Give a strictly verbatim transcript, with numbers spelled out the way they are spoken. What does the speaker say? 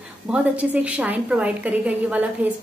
बहुत अच्छे से एक शाइन प्रोवाइड करेगा ये वाला फेस।